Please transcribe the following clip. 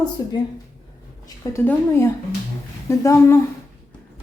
Собі. Чекайте, давно я? Недавно.